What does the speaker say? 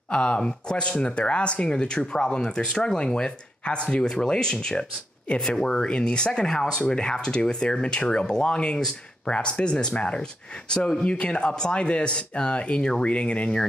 question that they're asking or the true problem that they're struggling with has to do with relationships. If it were in the second house, it would have to do with their material belongings, perhaps business matters. So you can apply this in your reading and in your